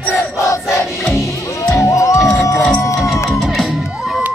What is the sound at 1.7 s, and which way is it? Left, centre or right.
Music, left.